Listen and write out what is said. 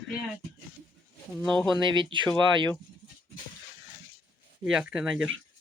Ногу не відчуваю. Як ти, Надюш?